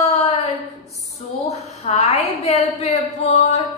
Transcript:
So hi bell pepper.